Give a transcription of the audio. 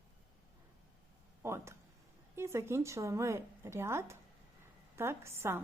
От. І закінчили ми ряд так само.